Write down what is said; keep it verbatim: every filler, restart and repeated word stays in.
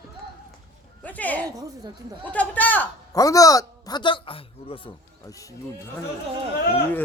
그렇지. 어, 광수 잘 뛴다. 붙어 붙어. 광수야, 바짝. 아, 어디 갔어? 아이씨, 이거 하는 거.